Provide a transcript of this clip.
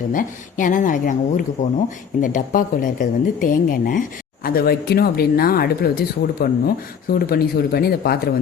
இருந்தேன். ஏன்னா நாளைக்கு நாங்கள் ஊருக்கு போகணும். இந்த டப்பாக்குள்ளே இருக்கிறது வந்து தேங்காய் எண்ணெய். அதை வைக்கணும் அப்படின்னா அடுப்பில் வச்சு சூடு பண்ணணும். சூடு பண்ணி சூடு பண்ணி இந்த பாத்திரம்.